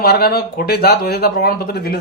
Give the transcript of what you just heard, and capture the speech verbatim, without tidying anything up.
मार्गाने खोटे जात वैधता प्रमाणपत्र दिले.